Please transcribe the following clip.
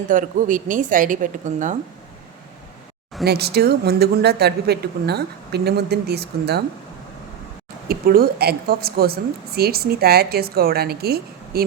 వరకు వీటిని సైడ్ పెట్టుకుందాం. నెక్స్ట్ ముందుగుండా తడిపి పెట్టుకున్న పిండి ముద్దని తీసుకుందాం. ఇప్పుడు ఎగ్ పఫ్స్ కోసం సీడ్స్ని తయారు చేసుకోవడానికి ఈ